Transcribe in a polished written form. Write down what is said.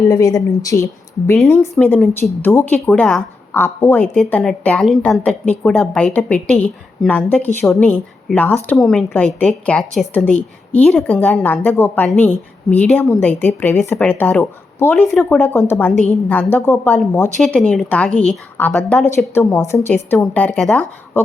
మీద నుంచి, బిల్డింగ్స్ మీద నుంచి దూకి కూడా అప్పు అయితే తన టాలెంట్ అంతటిని కూడా బయట పెట్టి నందకిషోర్ని లాస్ట్ మూమెంట్లో అయితే క్యాచ్ చేస్తుంది. ఈ రకంగా నందగోపాల్ని మీడియా ముందైతే ప్రవేశపెడతారు. పోలీసులు కూడా కొంతమంది నందగోపాల్ మోచేతి నీళ్లు తాగి అబద్ధాలు చెప్తూ మోసం చేస్తూ ఉంటారు కదా.